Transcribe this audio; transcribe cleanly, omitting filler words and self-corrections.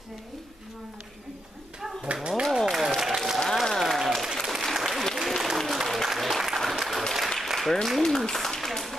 Oh, wow. Burmese.